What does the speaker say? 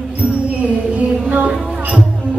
พี่น้อง